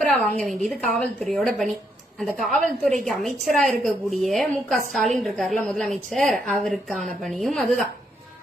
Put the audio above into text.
வாங்க வேண்டியது காவல்துறையோட பணி. அந்த காவல்துறைக்கு அமைச்சரா இருக்கக்கூடிய மு.க. ஸ்டாலின் இருக்கார்ல முதலமைச்சர், அவருக்கான பணியும் அதுதான்.